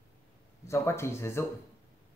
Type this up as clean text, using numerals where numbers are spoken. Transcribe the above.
Do quá trình sử dụng.